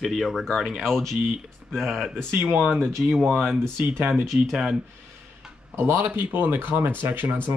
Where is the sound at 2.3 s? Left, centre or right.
Right.